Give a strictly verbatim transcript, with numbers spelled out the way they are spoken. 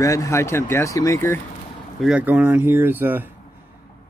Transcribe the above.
Red high temp gasket maker. What we got going on here is uh,